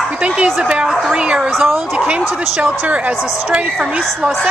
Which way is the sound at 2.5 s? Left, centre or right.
Right.